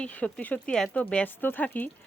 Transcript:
সত্যি সত্যি এত ব্যস্ত থাকি।